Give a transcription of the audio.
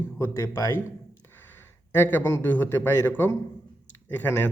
হতে পাই, 1 এবং 2 হতে পাই এরকম। এখানে।